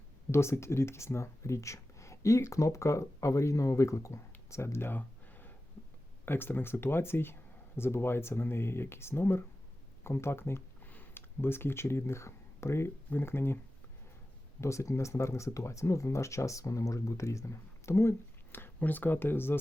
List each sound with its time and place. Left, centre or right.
0.3 s speech: left
4.4 s a sound: left
6.2 s speech: left
14.6 s speech: left
18.5 s speech: left